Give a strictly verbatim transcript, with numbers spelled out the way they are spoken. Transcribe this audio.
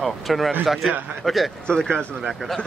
Oh, turn around and talk to you? Yeah. Okay. So the crowd's in the background.